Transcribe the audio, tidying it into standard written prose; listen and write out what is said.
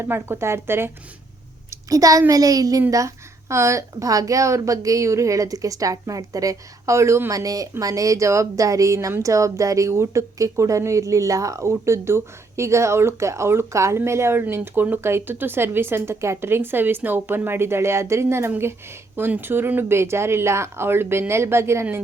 ಮಾಡ್ಕೋತಾ ಇರ್ತಾರೆ. ಇದಾದಮೇಲೆ ಇಲ್ಲಿಂದ ಭಾಗ್ಯ ಅವ್ರ ಬಗ್ಗೆ ಇವರು ಹೇಳೋದಕ್ಕೆ ಸ್ಟಾರ್ಟ್ ಮಾಡ್ತಾರೆ. ಅವಳು ಮನೆ ಮನೆ ಜವಾಬ್ದಾರಿ, ನಮ್ಮ ಜವಾಬ್ದಾರಿ, ಊಟಕ್ಕೆ ಕೂಡ ಇರಲಿಲ್ಲ ಊಟದ್ದು. ಈಗ ಅವಳು ಕಾಲ ಮೇಲೆ ಅವಳು ನಿಂತ್ಕೊಂಡು ಕೈತುತ್ತು ಸರ್ವಿಸ್ ಅಂತ ಕ್ಯಾಟರಿಂಗ್ ಸರ್ವಿಸ್ನ ಓಪನ್ ಮಾಡಿದ್ದಾಳೆ. ಅದರಿಂದ ನಮಗೆ ಒಂಚೂರು ಬೇಜಾರಿಲ್ಲ. ಅವಳು ಬೆನ್ನೆಲುಬಾಗಿ ನಾನು.